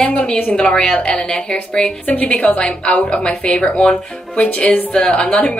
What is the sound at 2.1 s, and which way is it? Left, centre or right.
A woman's voice, left.